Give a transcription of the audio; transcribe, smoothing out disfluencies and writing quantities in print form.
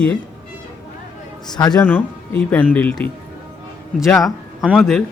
দিয়ে সাজানো এই প্যান্ডেলটি, যা আমাদের।